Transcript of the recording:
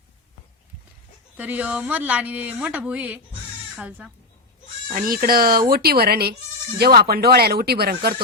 तर ह्यो मधला आणि मोठा भाऊ आहे खालचा. आणि इकडं ओटी भरण आहे. जेव्हा आपण डोळ्याला ओटी भरण करतो.